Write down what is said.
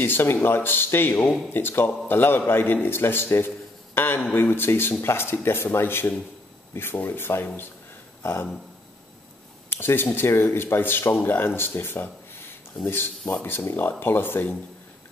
Something like steel, it's got a lower gradient, it's less stiff, and we would see some plastic deformation before it fails. So this material is both stronger and stiffer, and this might be something like polythene.